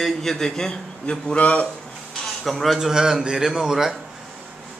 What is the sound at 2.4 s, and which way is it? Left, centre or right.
Speech, centre.